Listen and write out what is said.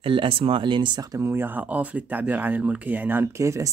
الأسماء اللي نستخدم وياها of للتعبير عن الملكية، يعني أنا بكيف.